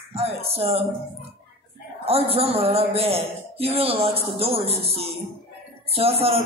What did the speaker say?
Alright, so our drummer in our band, he really likes the Doors, you see. So I thought I'd